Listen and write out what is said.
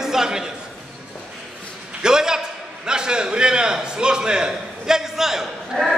Саженец. Говорят, наше время сложное. Я не знаю.